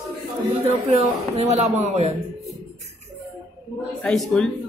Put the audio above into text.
Pero naniwala ka bang ako yan? High school?